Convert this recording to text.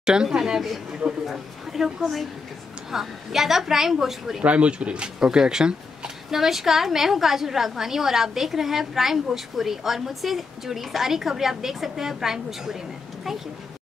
खाना भी रुको भाई। हाँ, क्या था? Prime Bhojpuri. Prime Bhojpuri. Okay, action. नमस्कार, मैं हूं काजल राघवानी और आप देख रहे हैं प्राइम भोजपुरी और मुझसे जुड़ी सारी खबरें आप देख सकते हैं प्राइम भोजपुरी में। Thank you.